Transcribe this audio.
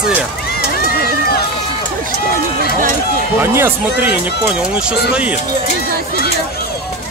А нет, смотри, я не понял, он еще стоит. Фига себе.